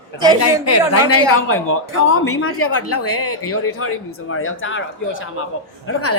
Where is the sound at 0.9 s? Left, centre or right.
Left.